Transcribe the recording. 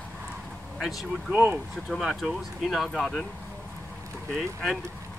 And she would grow the tomatoes in our garden, okay, and